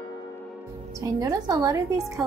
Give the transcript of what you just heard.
So I notice a lot of these